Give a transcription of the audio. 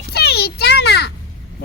책 있잖아.